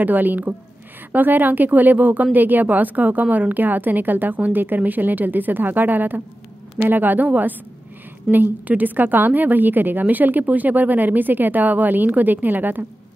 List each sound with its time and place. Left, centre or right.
0.0 s a woman's voice: right